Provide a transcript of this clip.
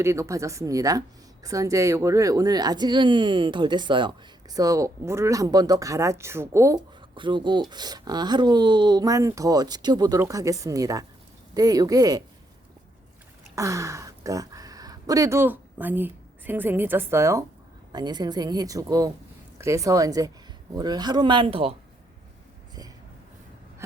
높아졌습니다. 그래서 이제 요거를 오늘 아직은 덜 됐어요. 그래서 물을 한 번 더 갈아주고 그리고 하루만 더 지켜보도록 하겠습니다. 근데 요게 아까 뿌리도 많이 생생해졌어요. 많이 생생해주고 그래서 이제 이거를 하루만 더.